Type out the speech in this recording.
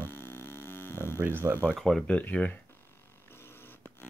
I'll raise that by quite a bit here.